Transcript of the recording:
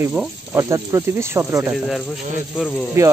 অর্থাৎ প্রতি পিস 17 টাকা।